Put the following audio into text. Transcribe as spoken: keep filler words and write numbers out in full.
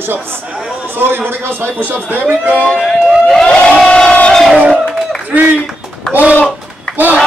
Push-ups. So you want to give us five push-ups? There we go. One, two, three, four, five.